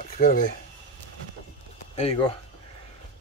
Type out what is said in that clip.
Where are we? There you go.